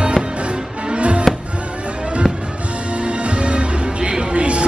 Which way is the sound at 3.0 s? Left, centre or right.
Right.